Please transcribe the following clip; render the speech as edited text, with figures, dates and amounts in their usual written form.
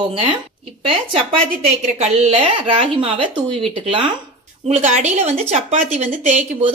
இப்ப சப்பாத்தி தேய்க்கிற கல்லில் ராகி மாவை தூவி விட்டுக்கலாம். உங்களுக்கு அடியில வந்து சப்பாத்தி வந்து தேய்க்கும் போது